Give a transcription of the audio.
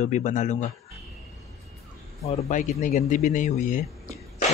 भी बना लूँगा। और बाइक इतनी गंदी भी नहीं हुई है।